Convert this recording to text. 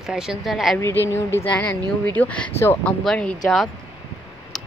Fashion style, every day new design and new video. So Amber hijab.